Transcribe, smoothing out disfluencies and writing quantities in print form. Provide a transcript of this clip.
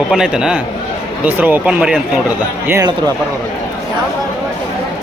Open ಐತೆನಾ ದೋಸ್ತರ? Open ಮರಿ ಅಂತ ನೋಡ್ರಿ ಅದು. ಏನು ಹೇಳತ್ತಾರ ವ್ಯಾಪಾರ ಅವ್ರು?